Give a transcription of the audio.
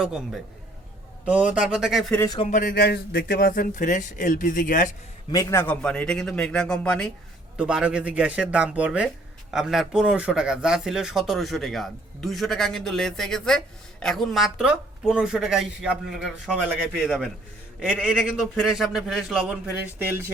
কমবে। তো তারপর দেখায় ফ্রেশ কোম্পানির গ্যাস, দেখতে পাচ্ছেন fresh LPG gas, মেঘনা কোম্পানি, এটা কিন্তু মেঘনা কোম্পানি। তো 12 কেজি গ্যাসের দাম পড়বে আপনার 1500 টাকা, যা ছিল 1700 টাকা, 200 টাকা কিন্তু লেস হয়ে গেছে, এখন মাত্র 1500 টাকায় আপনার সব এলাকায় পেয়ে যাবেন। এটা কিন্তু ফ্রেশ, আপনি ফ্রেশ লবণ, ফ্রেশ তেল।